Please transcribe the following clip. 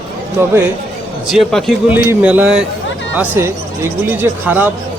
তবে যে পাখিগুলি মেলায় আসে এগুলি যে খারাপ।